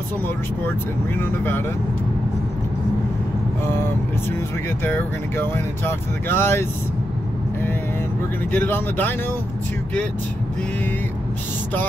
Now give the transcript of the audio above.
Motorsports in Reno, Nevada. As soon as we get there, we're gonna go in and talk to the guys, and we're gonna get it on the dyno to get the stock.